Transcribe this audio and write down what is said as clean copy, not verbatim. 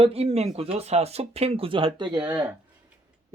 인명구조사 수평구조할 때에.